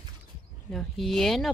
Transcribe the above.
No hieno.